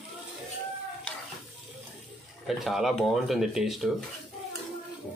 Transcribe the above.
చాలా బాగుంటుంది టేస్ట్.